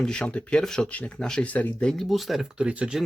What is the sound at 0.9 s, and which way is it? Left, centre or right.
Speech, left.